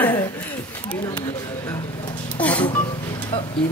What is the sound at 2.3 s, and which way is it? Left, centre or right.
Music, centre.